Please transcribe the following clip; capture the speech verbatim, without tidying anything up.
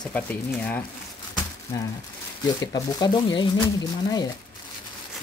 Seperti ini ya. Nah, yuk kita buka dong ya, ini gimana ya?